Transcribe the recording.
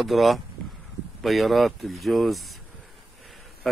خضراء، بيارات الجوز.